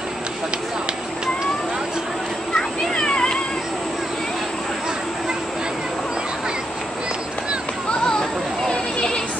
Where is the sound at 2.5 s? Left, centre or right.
Centre.